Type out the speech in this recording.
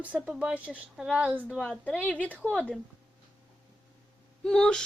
Все побачиш. Раз, два, три, відходимо. Маш.